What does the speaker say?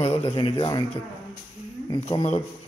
Definitivamente. Un comedor.